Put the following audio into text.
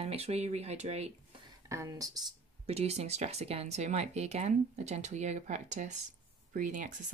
Make sure you rehydrate and reducing stress again. So it might be, again, a gentle yoga practice, breathing exercise.